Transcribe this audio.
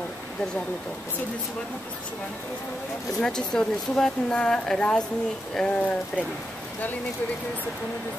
државните органи. Се однесуваат на прислушуваните разговори? Значи, се однесуваат на разни предмети. Дали некој веќе ви се понуди?